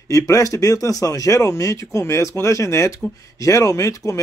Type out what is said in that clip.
E preste bem atenção, geralmente começa, quando é genético, geralmente começa.